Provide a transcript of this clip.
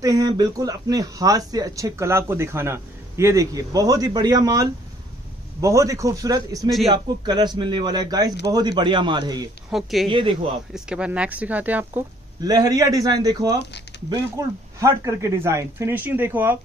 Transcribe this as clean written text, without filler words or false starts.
हैं बिल्कुल अपने हाथ से अच्छे कला को दिखाना। ये देखिए बहुत ही बढ़िया माल, बहुत ही खूबसूरत, इसमें भी आपको कलर्स मिलने वाला है गाइस, बहुत ही बढ़िया माल है ये। ओके, ये देखो आप। इसके बाद नेक्स्ट दिखाते हैं आपको लहरिया डिजाइन देखो आप, बिल्कुल हट करके डिजाइन, फिनिशिंग देखो आप।